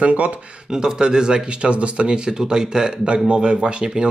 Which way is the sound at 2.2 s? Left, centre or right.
Right.